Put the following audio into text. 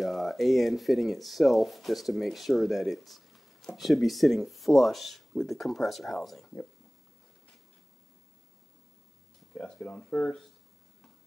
AN fitting itself just to make sure that it should be sitting flush with the compressor housing. Yep. Gasket on first.